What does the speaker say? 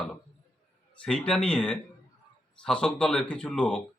সেইটা নিয়ে শাসক দলের কিছু লোক।